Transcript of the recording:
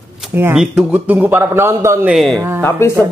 Ya. Ditunggu-tunggu para penonton nih. Tapi